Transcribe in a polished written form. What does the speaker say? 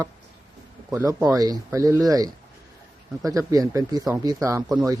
กดแล้วปล่อยไปเรื่อยๆ มันก็จะเปลี่ยนเป็น P2 P3 กดหน่วย